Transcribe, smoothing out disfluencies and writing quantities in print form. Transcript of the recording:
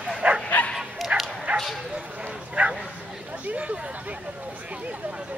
Addirittura.